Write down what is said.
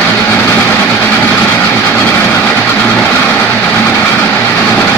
(no speech)